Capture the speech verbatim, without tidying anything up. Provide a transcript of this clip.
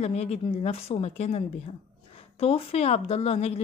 لم يجد لنفسه مكانا بها. توفي عبد الله نجل.